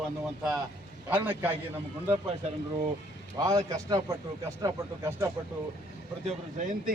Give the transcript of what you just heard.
ಅನ್ನುವಂಥ ಕಾರಣಕ್ಕಾಗಿ ನಮ್ಮ ಗುಂಡಪ್ಪ ಶರಣರು ಭಾಳ ಕಷ್ಟಪಟ್ಟು ಕಷ್ಟಪಟ್ಟು ಕಷ್ಟಪಟ್ಟು ಪ್ರತಿಯೊಬ್ಬರು ಜಯಂತಿ.